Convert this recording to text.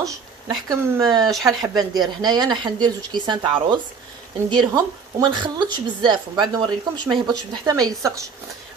نحكم شحال حابة ندير هنايا. أنا حندير زوج كيسان تاع روز، نديرهم وما نخلطش بزاف، ومن بعد نوري لكم باش ما يهبطش من تحت ما يلصقش.